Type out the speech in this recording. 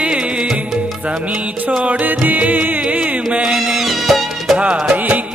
ज़मीं छोड़ दी मैंने भाई।